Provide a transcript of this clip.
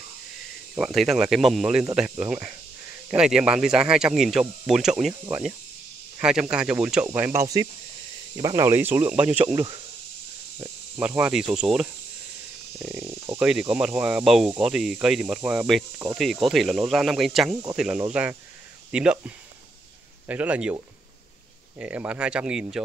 Các bạn thấy rằng là cái mầm nó lên rất đẹp đúng không ạ? Cái này thì em bán với giá 200.000 cho 4 chậu nhé các bạn nhé. 200k cho 4 chậu và em bao ship. Thì bác nào lấy số lượng bao nhiêu chậu cũng được. Đấy, mặt hoa thì số số thôi. Đấy, có cây thì có mặt hoa bầu, có thì cây thì mặt hoa bệt, có thể là nó ra 5 cánh trắng, có thể là nó ra tím đậm. Đây rất là nhiều. Em bán 200.000 cho.